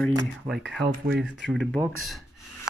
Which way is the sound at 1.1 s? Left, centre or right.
Right.